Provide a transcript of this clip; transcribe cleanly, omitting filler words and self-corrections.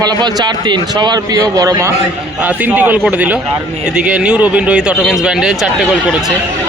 ফলাফল 4-3। সবার প্রিয় বড় মা 3টি গোল করে দিল। এদিকে নিউ রবিন রোহিত অটোমেন্স ব্যান্ডেল 4টে গোল করেছে।